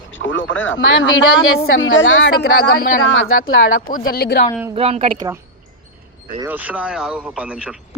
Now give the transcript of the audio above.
School open అయినా? మనం వీడియోలు చేస్తాం కదా, ఆడికి రా. గమ్మున మజాక్లు ఆడకు, జల్లి గ్రౌండ్ కాడికి రా. ఏ వస్తున్నా, ఆగు ఒక 10 నిమిషాలు.